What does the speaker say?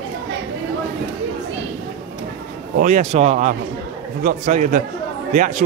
Oh yes, I forgot to tell you the actual